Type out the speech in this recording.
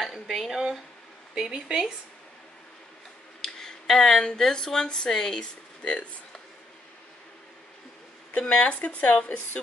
Beino Baby Face. And this one says this. The mask itself is